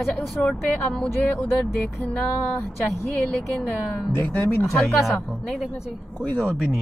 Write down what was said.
अच्छा, उस रोड पे अब मुझे उधर देखना चाहिए, लेकिन देखना भी नहीं चाहिए आपको। नहीं देखना चाहिए, कोई जरूरत भी नहीं।